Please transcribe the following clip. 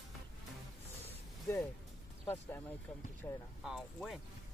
There, first time I come to China. When?